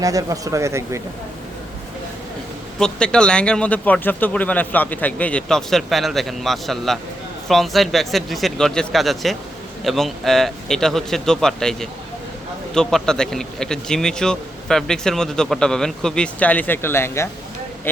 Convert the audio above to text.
3500 টাকায় থাকবে এটা। প্রত্যেকটা লেহেঙ্গার মধ্যে পর্যাপ্ত পরিমাণে ফ্লাপি থাকবে। এই যে টপসের প্যানেল দেখেন, মাশাআল্লাহ, front side back side দুই সাইড গর্জিয়াস কাজ আছে। এবং এটা হচ্ছে দোপাট্টা, এই যে দোপাট্টা দেখেন, একটা জিমিচু ফ্যাব্রিক্সের মধ্যে দোপাট্টা পাবেন, খুবই স্টাইলিশ একটা লেহেঙ্গা।